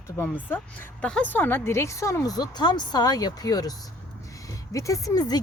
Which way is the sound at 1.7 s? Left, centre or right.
Left.